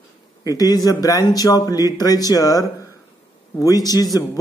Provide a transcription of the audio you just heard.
It is a branch of literature which is